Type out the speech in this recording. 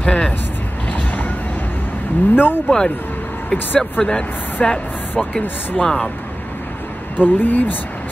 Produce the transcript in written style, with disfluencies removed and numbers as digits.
Past. Nobody, except for that fat fucking slob, believes.